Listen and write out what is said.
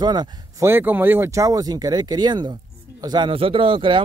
Fue como dijo el chavo, sin querer queriendo. O sea, nosotros creamos.